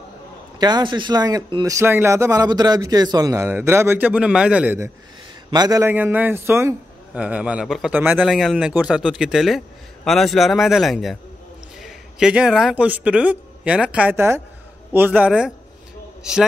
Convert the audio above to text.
Keyin shu shlanglarda mana bu дробилка ga solinadi. Дробилка buni maydalaydi. Maydalangandan so'ng mana bir qator maydalanganidan ko'rsatib o'tib ketaylik. Mana shular maydalangan. Keyin rang qo'shib turib, yana qayta o'zlari.